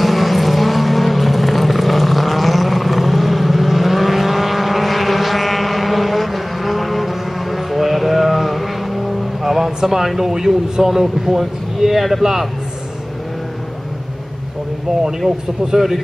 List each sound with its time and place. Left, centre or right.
0.0 s vehicle: centre
15.0 s speech: centre